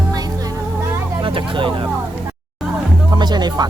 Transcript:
ไม่เคยนะ น่าจะเคยนะครับ ถ้าไม่ใช่ในฝัน